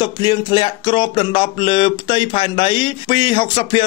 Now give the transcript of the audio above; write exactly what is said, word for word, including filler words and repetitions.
ទឹកភ្លៀងធ្លាក់គ្របដណ្ដប់លើផ្ទៃផែនដីពីហុកសិបភាគរយ។